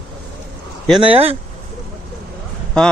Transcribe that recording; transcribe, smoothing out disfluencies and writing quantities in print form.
ఏందయ్యా?